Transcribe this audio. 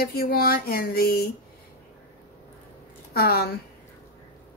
If you want in the